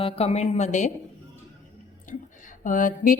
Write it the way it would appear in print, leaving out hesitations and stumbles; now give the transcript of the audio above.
कमेंटमध्ये. पीठ.